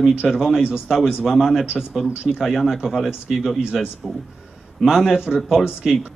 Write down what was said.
Armii Czerwonej zostały złamane przez porucznika Jana Kowalewskiego i zespół. Manewr polskiej.